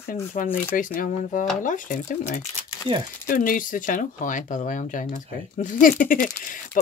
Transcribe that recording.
Opened one of these recently on one of our live streams, didn't we? Yeah. If you're new to the channel, hi, by the way, I'm Jane, that's great. But